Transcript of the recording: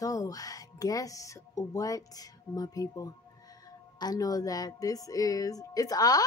So, guess what, my people? I know that it's odd.